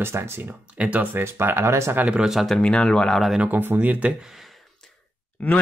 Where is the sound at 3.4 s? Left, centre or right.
Right.